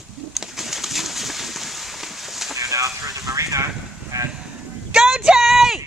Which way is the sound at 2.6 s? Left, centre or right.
Right.